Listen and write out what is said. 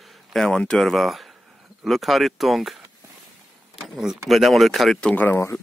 El van törve a lökhárítónk, vagy nem a lökhárítónk, hanem a